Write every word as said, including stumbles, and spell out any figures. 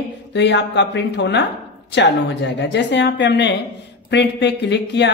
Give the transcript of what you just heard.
तो ये आपका प्रिंट होना चालू हो जाएगा। जैसे यहाँ पे हमने प्रिंट पे क्लिक किया।